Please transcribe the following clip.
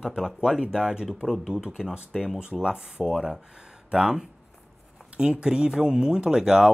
Pela qualidade do produto que nós temos lá fora, tá? Incrível, muito legal.